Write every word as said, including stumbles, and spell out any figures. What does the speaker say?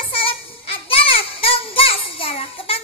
Wasallam adalah tonggak sejarah.